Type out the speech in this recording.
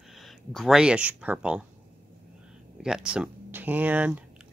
Grayish purple. We got some tan.